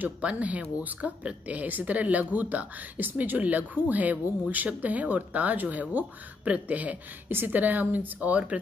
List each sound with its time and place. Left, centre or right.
0.0 s speech: centre